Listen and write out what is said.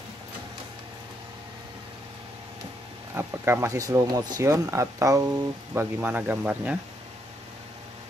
Apakah masih slow motion atau bagaimana gambarnya?